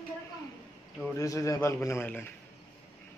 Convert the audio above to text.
କୋଉଠି ସେ ଯାଇ ବାଲକୁନି ମାଇଲାଣି।